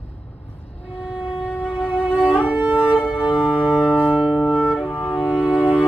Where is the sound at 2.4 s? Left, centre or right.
Right.